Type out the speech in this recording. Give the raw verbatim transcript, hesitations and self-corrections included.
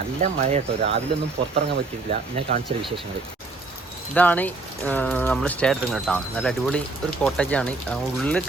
നല്ല മഴ കേട്ടോ. രാവിലെ ഒന്നും പുറത്തിറങ്ങാൻ പറ്റിയിട്ടില്ല. ഞാൻ കാണിച്ച വിശേഷങ്ങൾ ഇതാണ്. നമ്മൾ സ്റ്റേ എടുത്തത് കേട്ടോ. നല്ല അടിപൊളി ഒരു കോട്ടേജാണ്. ഉള്ളിൽ.